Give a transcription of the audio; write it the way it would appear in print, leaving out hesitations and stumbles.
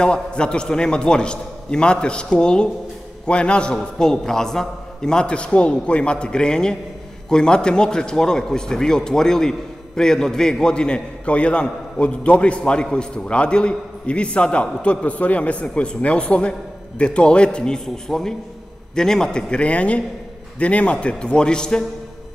Zato što nema dvorište. Imate školu koja je, nažalost, poluprazna, imate školu u kojoj imate grejanje, koju imate mokre čvorove koje ste vi otvorili pre jedno 2 godine kao jedan od dobrih stvari koje ste uradili i vi sada u toj prostorijama mesne koje su neuslovne, gde toaleti nisu uslovni, gde nemate grejanje, gde nemate dvorište.